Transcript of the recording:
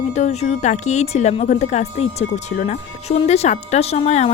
আমি তো শুধু তাকিয়েই ছিলাম, ওখান থেকে আসতে ইচ্ছে করছিল না। সন্ধ্যে 7টার সময়।